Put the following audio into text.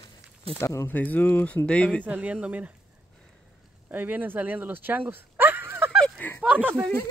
Está don Jesús, David. Ahí saliendo, mira. Ahí vienen saliendo los changos. Pórtate bien.